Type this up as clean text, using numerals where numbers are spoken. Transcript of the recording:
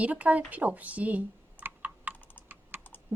이렇게 할 필요 없이.